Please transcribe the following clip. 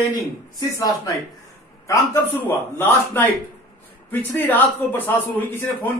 Raining since last night. काम कब शुरू हुआ? लास्ट नाइट, पिछली रात को बरसात शुरू हुई। किसी ने फोन।